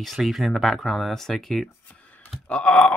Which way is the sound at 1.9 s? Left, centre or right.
Centre.